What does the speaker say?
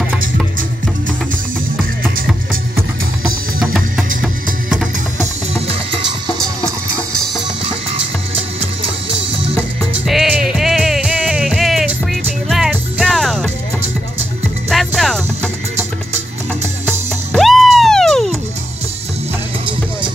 Hey, hey, hey, hey, Sleepy, let's go. Let's go. Woo!